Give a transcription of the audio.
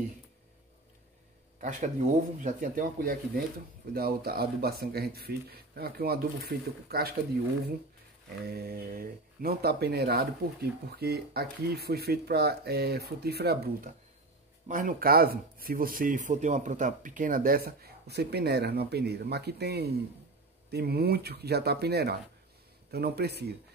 Casca de ovo, já tinha até uma colher aqui dentro, foi da outra adubação que a gente fez. Então aqui é um adubo feito com casca de ovo, não tá peneirado, por quê? Porque aqui foi feito para frutífera bruta. Mas no caso, se você for ter uma planta pequena dessa, você peneira numa peneira. Mas aqui tem muito que já tá peneirado, então não precisa.